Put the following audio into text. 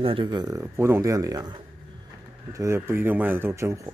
在这个古董店里啊，我觉得也不一定卖的都是真货。